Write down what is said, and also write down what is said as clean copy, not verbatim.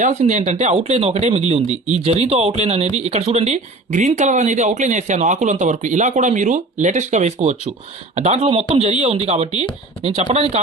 చేయాల్సింది ఏంటంటే అవుట్లైన్ ఒకటే మిగిలి ఉంది. ఈ జరీతో అవుట్లైన్ అనేది ఇక్కడ చూడండి, గ్రీన్ కలర్ అనేది అవుట్లైన్ వేసాను ఆకులంత వరకు. ఇలా కూడా మీరు లేటెస్ట్ గా వేసుకోవచ్చు. దాంట్లో మొత్తం జరీయే ఉంది కాబట్టి నేను చెప్పడానికి.